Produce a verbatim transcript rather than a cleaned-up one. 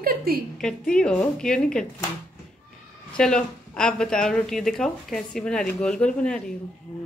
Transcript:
करती। करती हो, क्यों नहीं करती? चलो आप बताओ, रोटी दिखाओ कैसी बना रही, गोल गोल बना रही हूँ।